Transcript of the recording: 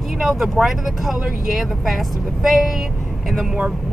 You know, the brighter the color, yeah, the faster the fade, and the more